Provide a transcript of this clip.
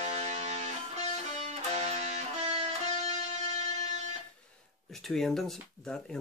There's two endings. That